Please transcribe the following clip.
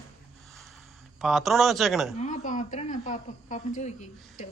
പാത്രമാണോ വെച്ചേക്കണേ? ആ പാത്രമാണ്. പാപ്പം ചോദിക്കും.